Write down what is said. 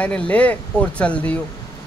ले और चल दियो।